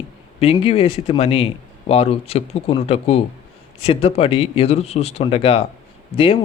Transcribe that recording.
మృంగివేసితిమని వారు చెప్పుకొనుటకు సిద్ధపడి ఎదురు చూస్తుండగా దేవుడు.